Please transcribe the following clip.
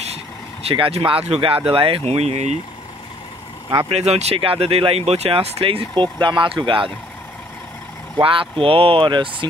Chegar de madrugada lá é ruim aí. A previsão de chegada dele lá em Botim é às 3 e pouco da madrugada. 4 horas,